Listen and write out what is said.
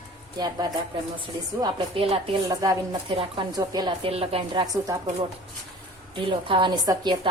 ત્યારબાદ આપણે મસળીશું. આપણે પહેલાં તેલ લગાવીને નથી રાખવાનું. જો પહેલાં તેલ લગાવીને રાખશું તો આપણો લોટ ઢીલો થવાની શક્યતા.